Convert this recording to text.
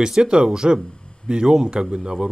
То есть это уже берем как бы на вооружение.